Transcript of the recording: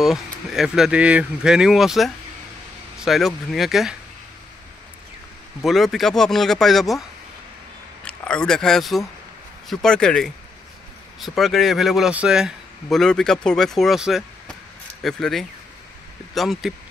এইফালেদি venue আছে, চাই লওক ধুনীয়াকৈ। বলেৰ' পিক আপো আপোনালোকে পাই যাব। আৰু দেখাই আছোঁ super carry, super carry available আছে। বলেৰ' পিক আপ 4x4 আছে। এইফালেদি একদম টিপ।